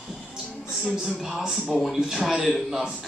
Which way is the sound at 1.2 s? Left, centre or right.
Centre.